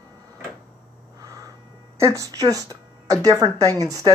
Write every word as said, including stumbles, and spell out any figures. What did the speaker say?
It's just a different thing instead.